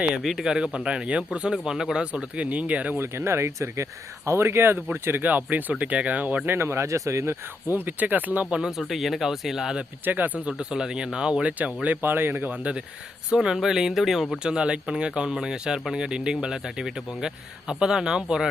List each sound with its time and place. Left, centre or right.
0.2 s speech: centre
0.5 s speech: centre
3.0 s speech: right
4.3 s speech: right
5.2 s speech: right
6.4 s speech: right
7.7 s speech: right
8.4 s speech: centre
8.9 s speech: centre
10.0 s speech: right
10.4 s speech: centre
12.0 s speech: right
12.5 s speech: right
13.3 s speech: centre